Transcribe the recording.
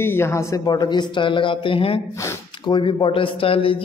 यहाँ से बॉर्डर की स्टाइल लगाते हैं, कोई भी बॉर्डर स्टाइल लीजिए।